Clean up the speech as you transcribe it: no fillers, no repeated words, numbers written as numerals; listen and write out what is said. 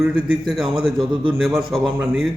সিকিউরিটির দিক থেকে আমাদের যতদূর নেবার সব আমরা নিই।